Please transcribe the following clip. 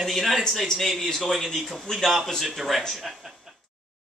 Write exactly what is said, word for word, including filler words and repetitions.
And the United States Navy is going in the complete opposite direction.